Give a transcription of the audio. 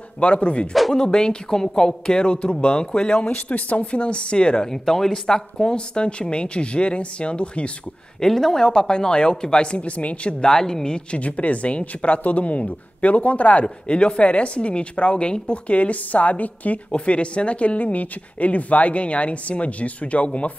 Bora pro vídeo. O Nubank, como qualquer outro banco, ele é uma instituição financeira, então ele está constantemente gerenciando risco. Ele não é o Papai Noel que vai simplesmente dar limite de presente para todo mundo. Pelo contrário, ele oferece limite para alguém porque ele sabe que oferecendo aquele limite, ele vai ganhar em cima disso de alguma